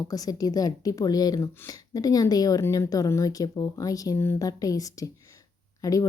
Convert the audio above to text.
ഒക്കെ സെറ്റ് ചെയ്ത് അടിപൊളിയായിരുന്നു. എന്നിട്ട് ഞാൻ ദേ ഒരെണ്ണം തുറന്നു നോക്കിയപ്പോൾ ആ എന്താ ടേസ്റ്റ്, അടിപൊളി.